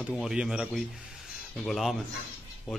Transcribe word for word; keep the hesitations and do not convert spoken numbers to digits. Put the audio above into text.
हूँ और ये मेरा कोई ग़ुलाम है। और।